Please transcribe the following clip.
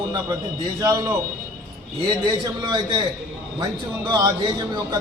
ఉన్న ప్రతి దేశాలలో ఏ దేశంలో అయితే మంచి ఉందో ఆ దేశం యొక్క.